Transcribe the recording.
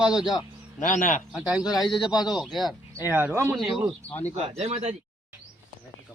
પાછો જા. ના ના. અને ટાઈમસર આવી જજે પાછો ઘેર. એ હારું હો, હું નીકળું. હા, નીકળ. હા, જય માતાજી.